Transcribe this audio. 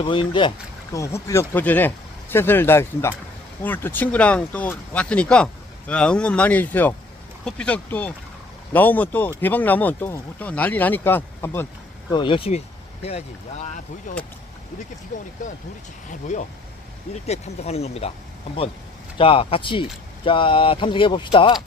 보이는데 또 호피석 도전에 최선을 다하겠습니다. 오늘 또 친구랑 또 왔으니까 응원 많이 해주세요. 호피석 또 나오면 또 대박 나면 또 난리 나니까 한번 또 열심히 해야지. 야, 보이죠? 이렇게 비가 오니까 돌이 잘 보여. 이럴 때 탐색하는 겁니다. 한번 자, 같이 자, 탐색해 봅시다.